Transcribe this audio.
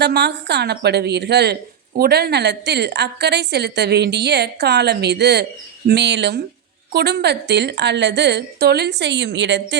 காணப்படுவீர்கள். உடல் நலத்தில் அக்கறை செலுத்த வேண்டிய காலம் இது. மேலும் குடும்பத்தில் அல்லது தொழில் செய்யும் இடத்தில்.